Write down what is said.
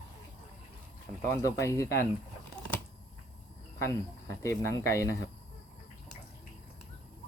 ขั้นตอนต่อไปคือการ พันเทปหนังไก่นะครับ